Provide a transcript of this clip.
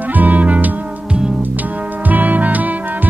(no speech)